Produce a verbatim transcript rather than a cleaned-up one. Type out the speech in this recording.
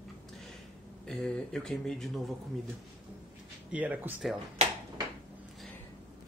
É, eu queimei de novo a comida. E era costela.